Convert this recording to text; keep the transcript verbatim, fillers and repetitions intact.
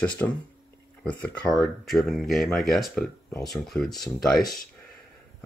System with the card-driven game, I guess, but it also includes some dice.